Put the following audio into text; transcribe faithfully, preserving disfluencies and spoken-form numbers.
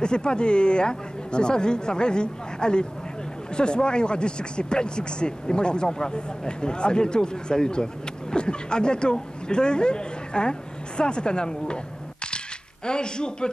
Et c'est pas des... Hein, c'est sa vie, sa vraie vie. Allez, ce soir, il y aura du succès, plein de succès. Et moi, je vous embrasse. À bientôt. Salut, toi. À bientôt. Vous avez vu, hein? Ça, c'est un amour. Un jour peut-être.